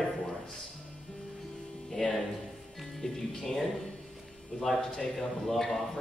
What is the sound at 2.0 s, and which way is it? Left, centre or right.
A man's voice, centre.